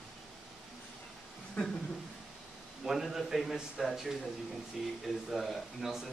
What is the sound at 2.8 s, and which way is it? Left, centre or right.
Speech, centre.